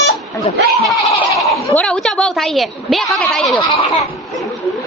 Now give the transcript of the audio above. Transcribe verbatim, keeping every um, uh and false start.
આમ જો. ઘોડો ઊંચો બહુ થાય છે, બે પગે થાય છે જો.